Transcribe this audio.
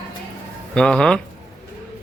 હા હા.